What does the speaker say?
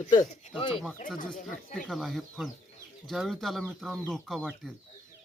त्याचं मागचं जे प्रॅक्टिकल आहे फन, ज्यावेळी त्याला मित्रांनो धोका वाटेल.